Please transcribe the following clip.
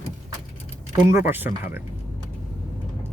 15% হারে।